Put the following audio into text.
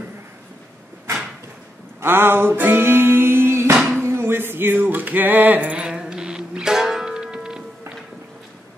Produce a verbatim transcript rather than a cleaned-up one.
I'll be with you again.